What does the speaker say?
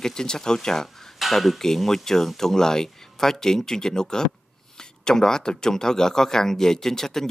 Các chính sách hỗ trợ, tạo điều kiện môi trường thuận lợi phát triển chương trình OCOP. Trong đó tập trung tháo gỡ khó khăn về chính sách tín.